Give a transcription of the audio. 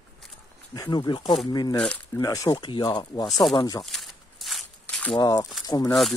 نحن بالقرب من المعشوقية وصبنجة، وقمنا.